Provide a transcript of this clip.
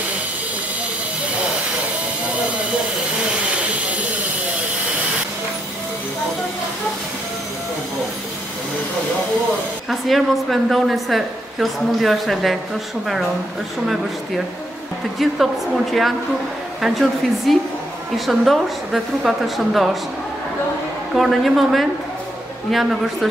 Asnjëherë mos mendoni se kjo sëmundje është e lehtë, është shumë e rëndë, është shumë e vështirë. Të gjithë këto të sëmurë që janë këtu kanë qenë fizik i shëndoshë dhe trupa të shëndoshë. Por në një moment janë në vështirësi.